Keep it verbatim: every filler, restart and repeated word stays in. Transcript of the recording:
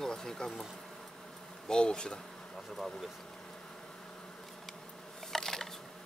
것 같으니까 한번 먹어봅시다. 맛을 봐보겠습니다.